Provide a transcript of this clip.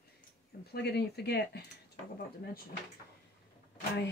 You can plug it in, you forget. Talk about dementia. I